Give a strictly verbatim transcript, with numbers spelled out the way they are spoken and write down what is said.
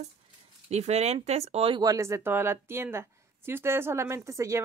Diferentes o iguales de toda la tienda. Si ustedes solamente se llevan